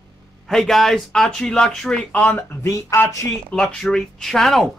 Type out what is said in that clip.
Hey guys, Archie Luxury on the Archie Luxury channel.